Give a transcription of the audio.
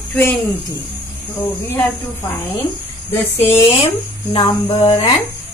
20. So we have to find the same number and